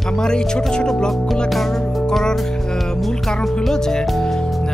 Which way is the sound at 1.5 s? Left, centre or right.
Centre.